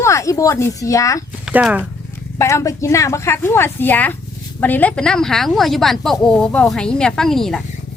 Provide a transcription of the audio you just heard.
งัวอีโบดนี่เสีย จ้า ไปเอาไปกินน้ำบักคักงัวเสียบัดนี้เลยไปนํหางัวอยู่บ้านป้าโอเว้าให้แม่ฟังอยู่นี่ล่ะ